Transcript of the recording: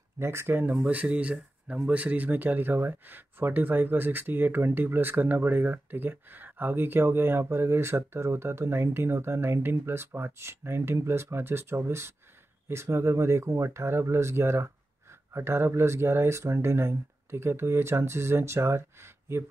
Next क्या है, number series है। नंबर सीरीज़ में क्या लिखा हुआ है, 45 का 60, ये 20 प्लस करना पड़ेगा, ठीक है। आगे क्या हो गया, यहाँ पर अगर 70 होता तो 19 होता, 19 प्लस 5, 19 प्लस 5 is 24। इसमें अगर मैं देखूँ 18 प्लस 11, 18 प्लस 11 is 29, ठीक है। तो ये चांसेस हैं 4, ये।